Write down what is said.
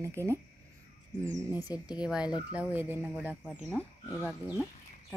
කෙනෙක්. මේ සෙට් එකේ වයලට් ලව් ඒ දෙන්න ගොඩක් වටිනවා. ඒ වගේම.